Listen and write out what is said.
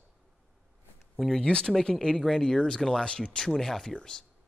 When you're used to making 80 grand a year, is going to last you 2.5 years.